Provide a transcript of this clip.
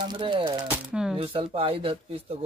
ಅಂದ್ರೆ ನೀವು ಸ್ವಲ್ಪ 5-10 ಪೀಸ್.